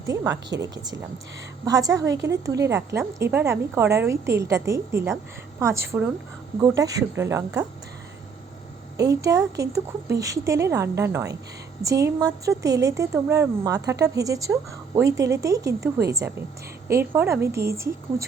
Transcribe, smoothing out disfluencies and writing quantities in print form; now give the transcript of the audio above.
দিয়ে মাখিয়ে রেখেছিলাম। ভাজা হয়ে গেলে তুলে রাখলাম। এবার আমি কড়ার ওই তেলটাতেই দিলাম পাঁচফোড়ন, গোটা শুকনো লঙ্কা। এইটা কিন্তু খুব বেশি তেলে রান্না নয়, যেই মাত্র তেলেতে তোমরা মাথাটা ভেজেছো ওই তেলেতেই কিন্তু হয়ে যাবে। এরপর আমি দিয়েছি কুচো।